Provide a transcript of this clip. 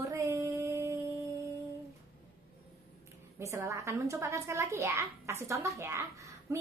Re. Miss Lala akan mencobakan sekali lagi ya. Kasih contoh ya. Mi.